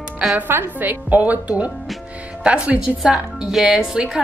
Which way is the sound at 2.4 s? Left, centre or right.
Centre.